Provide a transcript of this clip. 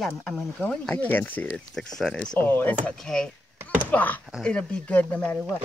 I'm going to go in here. I can't see it. The sun is. Oh, it's okay. It'll be good no matter what.